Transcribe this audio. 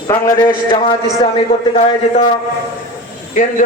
বাংলাদেশ জামায়াতে ইসলামী কর্তৃক আয়োজিত কেন্দ্রীয়।